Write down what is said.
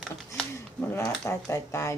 มันละตายตายตาย